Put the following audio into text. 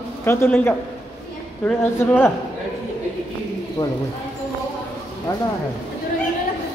Kau turun kau. Turun sebelah lah. Boleh, boleh. Alah.